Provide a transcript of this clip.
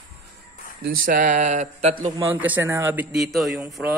Dun sa tatlong mount kasi nakakabit dito, yung front,